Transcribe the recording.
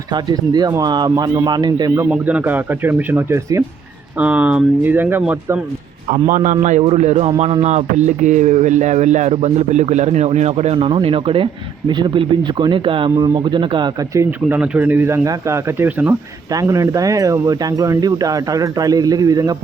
Start చేసింది. Morning టైంలో మొక్కజొన్న కట్ చేయడం మిషన్ వచ్చేసి. ఈ విధంగా మొత్తం అమ్మా నాన్న ఎవరు లేరు. అమ్మా నాన్న పెళ్ళికి వెళ్ళారు, బంధువుల పెళ్ళికి వెళ్ళారు. నేను ఒకడే ఉన్నాను. నేను ఒకడే మిషన్ పిలిపించుకొని మొక్కజొన్న కట్ చేయించుకుంటాను. చూడండి, ఈ విధంగా కట్ చేపిస్తాను. ట్యాంక్ నిండుతానే ట్యాంక్లో నుండి ట్రాక్టర్ ట్రాలీలకి ఈ విధంగా.